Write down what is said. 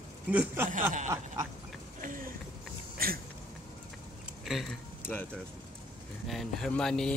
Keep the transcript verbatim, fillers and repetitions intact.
And Hermione.